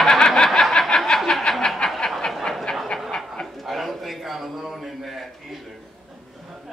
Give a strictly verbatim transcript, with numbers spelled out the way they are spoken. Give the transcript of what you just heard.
I don't think I'm alone in that either.